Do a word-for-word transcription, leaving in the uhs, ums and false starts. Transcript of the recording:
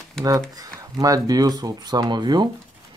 That might be useful to some of you.